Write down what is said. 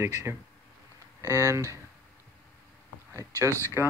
Here. And I just got